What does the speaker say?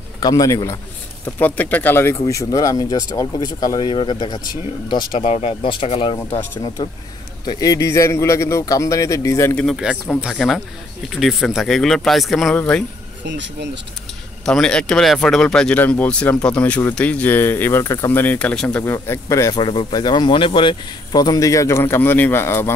কামদানিগুলো। তো প্রত্যেকটা কালারই খুবই সুন্দর। আমি জাস্ট অল্প কিছু কালারই এবার দেখাচ্ছি, 10টা 12টা 10টা কালারের মতো আসছে নতুন। তো এই ডিজাইনগুলো কিন্তু কামদানিতে ডিজাইন কিন্তু একরকম থাকে না, একটু ডিফারেন্ট থাকে। এগুলোর প্রাইস কেমন হবে ভাই? 1550 টাকা। তার মানে একেবারে অ্যাফোর্ডেবল প্রাইস, যেটা আমি বলছিলাম প্রথমে শুরুতেই যে এবারকার কামদানির কালেকশন থাকবে একেবারে অ্যাফোর্ডেবল প্রাইস। আমার মনে পড়ে প্রথম দিকে যখন কামদানি।